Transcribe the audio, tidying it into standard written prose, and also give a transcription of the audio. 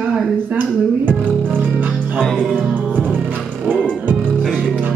God, is that Louis? Hey. Ooh. Hey.